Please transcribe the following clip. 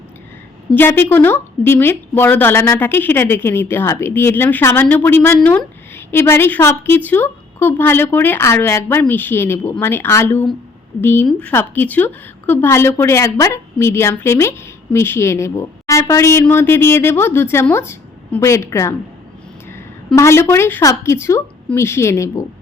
যাতে কোনো ডিমের বড় দলা না থাকে সেটা দেখে নিতে হবে। দিয়ে দিলাম সামান্য পরিমাণ নুন। এবারে সব কিছু খুব ভালো করে আরও একবার মিশিয়ে নেব, মানে আলু, ডিম সব কিছু খুব ভালো করে একবার মিডিয়াম ফ্লেমে মিশিয়ে নেব। তারপরে এর মধ্যে দিয়ে দেব 2 চামচ ব্রেড ক্রাম। ভালো করে সব কিছু মিশিয়ে নেব।